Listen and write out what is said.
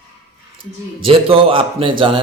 যেহেতু আপনি জানেন।